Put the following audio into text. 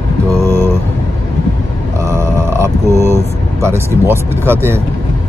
तो आपको पेरिस की मॉस्क भी दिखाते हैं।